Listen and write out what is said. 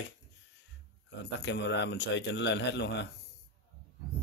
Tắt camera mình xoay cho nó lên hết luôn ha.